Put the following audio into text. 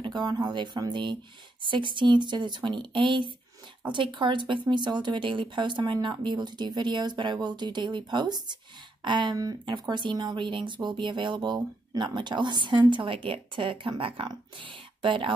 Going to go on holiday from the 16th to the 28th. I'll take cards with me, so I'll do a daily post. I might not be able to do videos, but I will do daily posts. And of course, email readings will be available. Not much else until I get to come back home. But